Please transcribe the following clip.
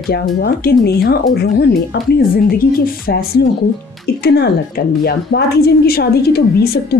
क्या हुआ कि नेहा और रोहन ने अपनी जिंदगी के फैसलों को इतना अलग कर लिया। बात की जाए इनकी शादी की तो 20 अक्टूबर।